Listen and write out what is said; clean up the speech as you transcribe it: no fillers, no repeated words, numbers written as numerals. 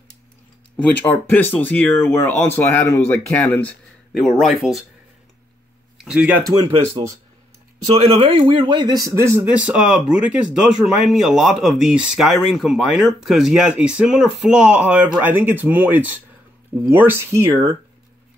Which are pistols here, where Onslaught had him, it was like cannons. They were rifles. So he's got twin pistols. So in a very weird way, this Bruticus does remind me a lot of the Skyrain Combiner, because he has a similar flaw. However, I think it's worse here.